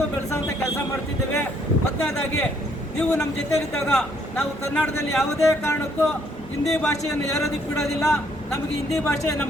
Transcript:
ಬೆಳೆಸೋಂಥ ಕೆಲಸ ಮಾಡ್ತಿದ್ದೇವೆ. ಮೊದಲನೇದಾಗಿ ನೀವು ನಮ್ಮ ಜೊತೆಲಿದ್ದಾಗ ನಾವು ಕರ್ನಾಟಕದಲ್ಲಿ ಯಾವುದೇ ಕಾರಣಕ್ಕೂ ಹಿಂದಿ ಭಾಷೆಯನ್ನು ಏರೋದಕ್ಕೆ ಬಿಡೋದಿಲ್ಲ. ನಮಗೆ ಹಿಂದಿ ಭಾಷೆ ನಮ್ಮ.